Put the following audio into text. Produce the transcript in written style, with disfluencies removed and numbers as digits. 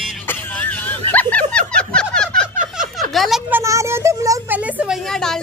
गलत बना रहे हो तुम लोग, पहले सेवइयाँ डाल।